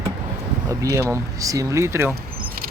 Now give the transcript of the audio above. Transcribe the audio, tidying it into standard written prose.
Об'ємом 7 літрів.